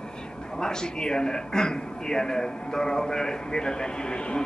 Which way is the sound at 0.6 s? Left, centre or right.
Centre.